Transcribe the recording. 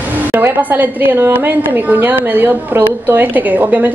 Le voy a pasar el trío nuevamente. Mi cuñada me dio el producto este que obviamente